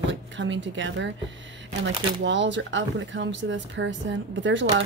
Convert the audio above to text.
Like coming together, and like your walls are up when it comes to this person, but there's a lot of